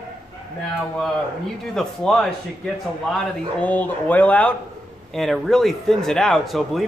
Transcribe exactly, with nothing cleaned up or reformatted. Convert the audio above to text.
Now, uh, when you do the flush, it gets a lot of the old oil out and it really thins it out. So believe